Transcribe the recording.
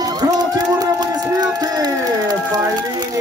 Громкие бурные аплодисменты Полине.